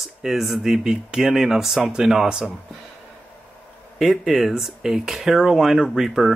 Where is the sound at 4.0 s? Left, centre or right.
Centre.